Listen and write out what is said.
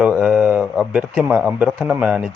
അഭ്യർത്ഥന മാനിച്ച്.